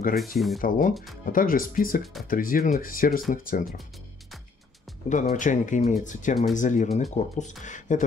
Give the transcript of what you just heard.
Гарантийный талон, а также список авторизированных сервисных центров. У данного чайника имеется термоизолированный корпус. Это